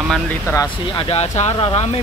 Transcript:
Taman Literasi ada acara rame.